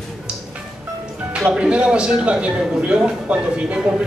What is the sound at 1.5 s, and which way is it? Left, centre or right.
Speech, centre.